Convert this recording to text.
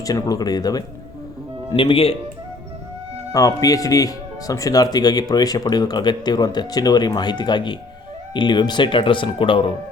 ಸೂಚನೆಗಳು ಕೂಡ ಇದ್ದಾವೆ. ನಿಮಗೆ PhD ಸಂಶೋಧನಾರ್ಥಿಗಾಗಿ ಪ್ರವೇಶ ಪಡೆಯೋದಕ್ಕೆ ಅಗತ್ಯವಿರುವಂಥ ಹೆಚ್ಚಿನವರಿ ಮಾಹಿತಿಗಾಗಿ ಇಲ್ಲಿ ವೆಬ್ಸೈಟ್ ಅಡ್ರೆಸ್ಸನ್ನು ಕೂಡ ಅವರು.